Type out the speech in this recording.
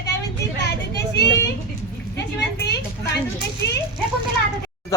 काय म्हणती? पादू कशी? कशी म्हणती? पादू कशी? फेकून दिला आता.